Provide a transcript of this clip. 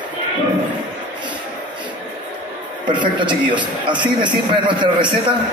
Perfecto, chiquillos. Así de simple es nuestra receta.